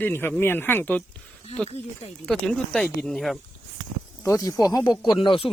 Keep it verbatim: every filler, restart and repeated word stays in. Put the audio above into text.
ดินครับเมียนหั่งตัว ตัว คืออยู่ใต้ดิน ตัวที่มันอยู่ใต้ดินนี่ครับ ตัวที่พวกเขาบกลเราซุ่ม